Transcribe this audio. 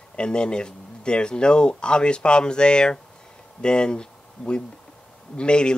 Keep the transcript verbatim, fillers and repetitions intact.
And then if there's no obvious problems there, then we maybe